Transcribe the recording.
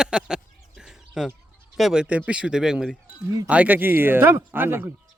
हां, काय बाई, त्या पिशवी त्या बॅगमध्ये ऐका की अण्णा.